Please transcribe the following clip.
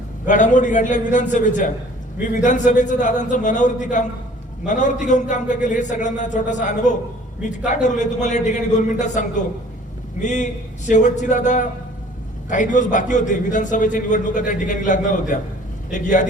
घडामोडी घडल्या विधानसभेच्या. मी विधानसभेचं दादांचं मनावरती घेऊन काम का केलं हे सगळ्यांना छोटासा अनुभव मी का ठरवलंय तुम्हाला या ठिकाणी 2 मिनिटात सांगतो. मी शेवटची दादा काही दिवस बाकी होते, विधानसभेच्या निवडणुका त्या ठिकाणी लागणार होत्या. एक यादी.